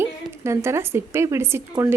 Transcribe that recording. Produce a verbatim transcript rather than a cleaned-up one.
ನಂತರ ಸಿಪ್ಪೆ ಬಿಡಿಸಿಟ್ಕೊಂಡು.